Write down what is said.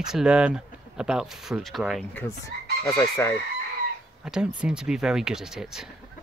To learn about fruit growing, because, as I say, I don't seem to be very good at it.